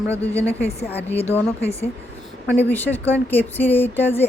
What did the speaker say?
আমরা দুজনে খাইছি আর রিদওয়ানও খাইছে। মানে বিশ্বাস করেন কেএফসির এইটা যে